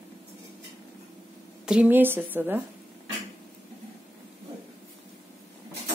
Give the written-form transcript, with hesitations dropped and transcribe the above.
3 месяца, да?